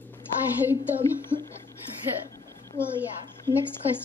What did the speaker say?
I hate them. Well, yeah. Next question.